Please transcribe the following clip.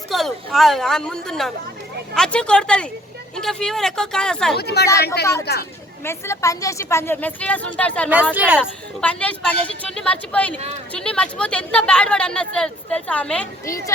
తీసుకోదు. ముందున్నాను వచ్చి కొడుతుంది. ఇంకా ఫీవర్ ఎక్కువ కాదా సార్? మెస్సులో పనిచేసి మెస్ లీడర్స్ ఉంటారు sir. Mess leaders. పనిచేసి పనిచేసి చున్ని మర్చిపోయింది. చున్ని మర్చిపోతే ఎంత బ్యాడ్ వర్డ్ అన్నది సార్ తెలుసా ఆమె?